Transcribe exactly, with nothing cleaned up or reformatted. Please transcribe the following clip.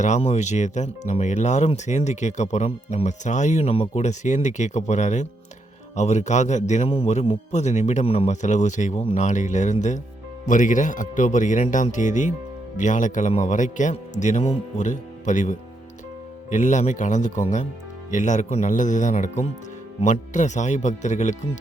ராம விஜயத்தை நம்ம எல்லாரும் சேர்ந்து கேட்க போகிறோம். நம்ம சாயும் நம்ம கூட சேர்ந்து கேட்க போகிறாரு. அவருக்காக தினமும் ஒரு முப்பது நிமிடம் நம்ம செலவு செய்வோம். நாளையிலிருந்து வருகிற அக்டோபர் இரண்டாம் தேதி வியாழக்கிழமை வரைக்கும் தினமும் ஒரு பதிவு. எல்லாமே கலந்துக்கோங்க. எல்லாருக்கும் நல்லது தான் நடக்கும். மற்ற சாய் பக்தர்களுக்கும்.